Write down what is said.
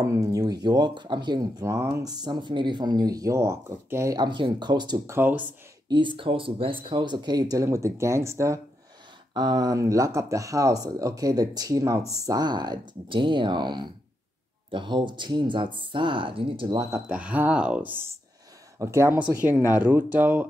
New York. I'm hearing Bronx. Some of you may be from New York, okay? I'm hearing coast to coast, East Coast, West Coast, okay? You're dealing with the gangster. Lock up the house, okay? The team outside. Damn. The whole team's outside. You need to lock up the house. Okay, I'm also hearing Naruto.